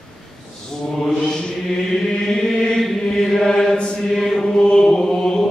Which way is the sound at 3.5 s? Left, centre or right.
Left.